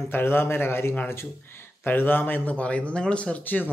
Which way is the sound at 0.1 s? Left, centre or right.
Left.